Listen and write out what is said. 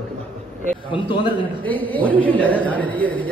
ഒന്നും തോന്നരുത്, ഒരു വിഷയമില്ല.